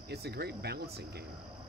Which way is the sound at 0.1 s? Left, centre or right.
Right.